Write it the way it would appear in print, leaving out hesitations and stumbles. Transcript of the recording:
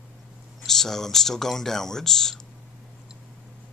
So I'm still going downwards.